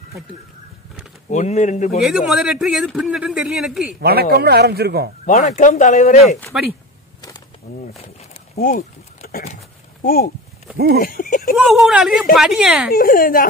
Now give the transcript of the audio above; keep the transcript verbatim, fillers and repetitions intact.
ஒன்னு ரெண்டு. எது முதல் லெட்டர் எது பின் லெட்டர்னு தெரியல எனக்கு. வணக்கம்னு ஆரம்பிச்சிருக்கோம். வணக்கம் தலைவரே. படி. ஊ ஊ ஊ ஊ படியேன்.